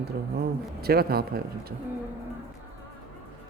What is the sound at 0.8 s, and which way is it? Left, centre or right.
Speech, right.